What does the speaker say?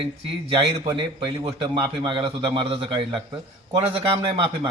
त्यांची जाहीरपणे पहिली गोष्ट माफी मागायला सुद्धा मर्दाचं काही लागतं, कोणाचं काम नाही माफी.